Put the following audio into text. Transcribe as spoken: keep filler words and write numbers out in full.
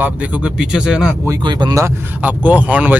आप देखोगे पीछे से है ना कोई कोई बंदा आपको हॉर्न।